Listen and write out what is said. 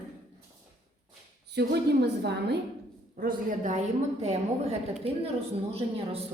Сьогодні ми з вами розглядаємо тему вегетативне розмноження рослин.